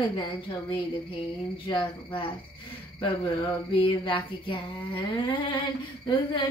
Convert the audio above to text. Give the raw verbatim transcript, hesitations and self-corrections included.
Eventually the pain just left, but we'll be back again. Those